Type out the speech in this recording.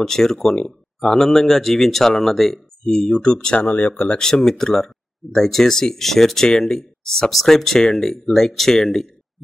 చేరుకొని ఆనందంగా జీవించాలన్నదే ఈ యూట్యూబ్ ఛానల్ యొక్క లక్ష్యం. మిత్రులారా, దయచేసి షేర్ చేయండి, సబ్స్క్రైబ్ చేయండి, లైక్ చేయండి.